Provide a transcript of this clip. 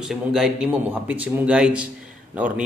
Sa imong guide nimo, mohapit sa imong guides na or.